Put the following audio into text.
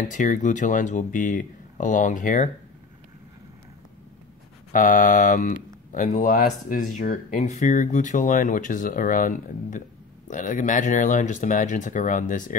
Anterior gluteal lines will be along here. And the last is your inferior gluteal line, which is around the, like imaginary line. Just imagine it's like around this